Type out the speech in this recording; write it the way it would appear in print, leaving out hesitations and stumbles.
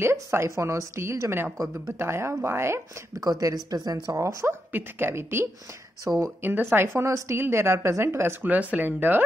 Siphonostele, जो मैंने आपको अभी बताया. Why? Because there is presence of pith cavity. So in the siphonostele there are present vascular cylinder.